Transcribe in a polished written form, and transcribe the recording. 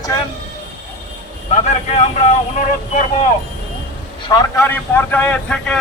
তাদেরকে আমরা অনুরোধ করব সরকারি পর্যায়ে থেকে।